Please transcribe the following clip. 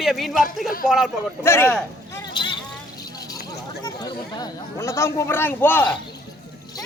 வீண் வார்த்தைகள் போனால் போகட்டும். சரி, உன்னைதான் கூப்பிடுறாங்க, போ.